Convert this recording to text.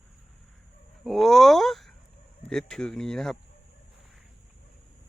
โอ้ เบ็ดถือนี้นะครับ